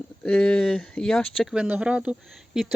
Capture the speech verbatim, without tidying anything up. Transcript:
Е, ящик винограду і.